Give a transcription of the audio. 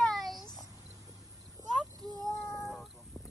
Thank you.